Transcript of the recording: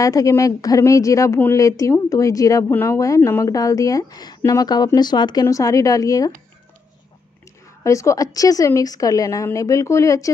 था कि मैं घर में ही जीरा भून लेती हूँ, तो वही जीरा भुना हुआ है, नमक डाल दिया है। नमक आप अपने स्वाद के अनुसार ही डालिएगा और इसको अच्छे से मिक्स कर लेना है हमने, बिल्कुल ही अच्छे।